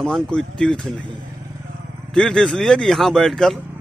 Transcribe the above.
समान कोई तीर्थ नहीं है। तीर्थ इसलिए कि यहाँ बैठकर